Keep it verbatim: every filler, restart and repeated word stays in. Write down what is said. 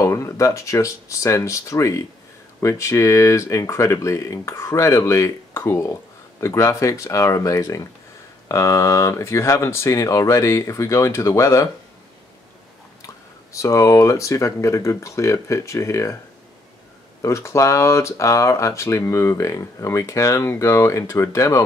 That's just Sense three, which is incredibly, incredibly cool. The graphics are amazing. Um, if you haven't seen it already, if we go into the weather, so let's see if I can get a good clear picture here. Those clouds are actually moving, and we can go into a demo.